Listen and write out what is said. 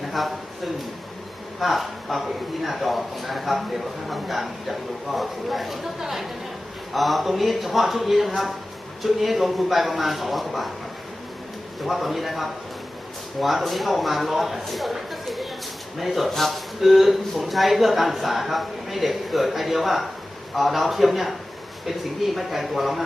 นะครับ ซึ่ง ภาพปรากฏอยู่ที่หน้าจอตรงนั้นนะครับ เดี๋ยวถ้าทำการอยากดูก็ดูได้ ลงทุนเท่าไหร่กันเนี่ย ตรงนี้เฉพาะชุดนี้นะครับ ชุดนี้ลงทุนไปประมาณ200กว่าบาทครับ เฉพาะตัวนี้นะครับ หัวตัวนี้ก็ประมาณ180 จดลิขสิทธิ์ได้ยัง ไม่ได้จดครับ คือผมใช้เพื่อการศึกษาครับ ให้เด็กเกิดไอเดียว่าดาวเทียมเนี่ยเป็นสิ่งที่ไม่ไกลตัวเรามาก